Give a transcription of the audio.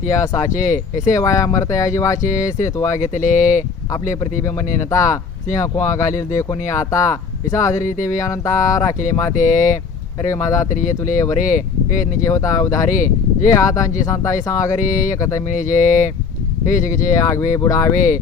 साचे ऐसे वाया मरतया जीवाचे श्रेत्वा घेतले. आपले प्रतिबिंब नेनता सिंह कुवा घालील देखोनी आता विसाधरी तेवी अनंता राखिले माते. अरे माझा तरी ये तुले वरे हे निजे होता उधारे जे हातांची सांताई सागरे एकत्र मिळेजे. हे जगचे आगवे बुडावे.